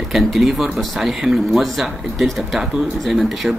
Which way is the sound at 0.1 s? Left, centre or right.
Centre.